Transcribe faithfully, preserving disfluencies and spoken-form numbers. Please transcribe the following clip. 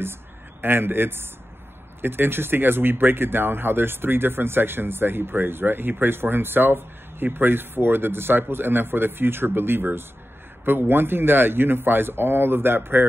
And it's, it's interesting as we break it down how there's three different sections that he prays, right? He prays for himself, he prays for the disciples, and then for the future believers. But one thing that unifies all of that prayer